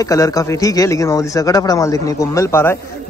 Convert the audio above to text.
Colour काफी ठीक है, लेकिन मामूली सा कटा फटा माल देखने को मिल पा रहा है।